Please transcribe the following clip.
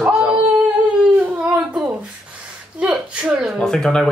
Oh my gosh. Literally. I think I know what